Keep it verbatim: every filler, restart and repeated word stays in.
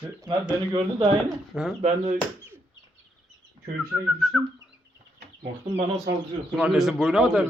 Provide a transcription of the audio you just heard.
Lan beni gördü daha yeni. Hı. Ben de köyün içine gitmiştim. Baktım bana saldırıyor. Bunun annesinin boyuna kadar.